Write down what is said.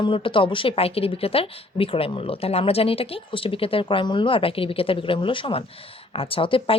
মূল্যটা তো অবশ্যই পাইকারি বিক্রেতার বিক্রয় মূল্য। তাহলে আমরা জানি এটা কি, খুচরা বিক্রেতার ক্রয় মূল্য আর পাইকারি বিক্রেতার বিক্রয় মূল্য সমান। আচ্ছা, অতএব।